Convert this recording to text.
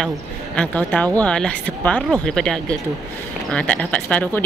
Tahu. Kau tawarlah separuh daripada harga tu. Tak dapat separuh pun.